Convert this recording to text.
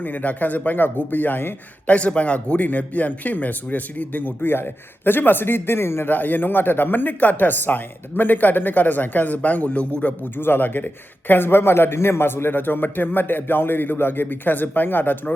အနေနဲ့ဒါခံစစ်ပိုင်းကဂိုးပေးရရင်တိုက်စစ်ပိုင်းကဂိုးတွေနဲ့ပြန်ဖြည့်မယ်ဆိုတဲ့ City အသင်းကိုတွေ့ရတယ်။လက်ရှိမှာ City အသင်းအနေနဲ့ဒါအရင်တုန်းကထက်ဒါမနှစ်ကထက်ဆိုင်မနှစ်ကတစ်နှစ်ကထက်ဆိုင်ခံစစ်ပိုင်းကိုလုံဖို့အတွက်ပိုကြိုးစားလာခဲ့တယ်။ခံစစ်ပိုင်းမှာလာဒီနှစ်မှာဆိုလဲဒါကျွန်တော်မထင်မှတ်တဲ့အပြောင်းလဲတွေလုပ်လာခဲ့ပြီးခံစစ်ပိုင်းကဒါကျွန်တော်